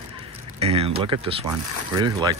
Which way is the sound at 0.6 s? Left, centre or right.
Centre.